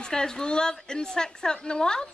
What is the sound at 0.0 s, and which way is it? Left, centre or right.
A woman's voice, left.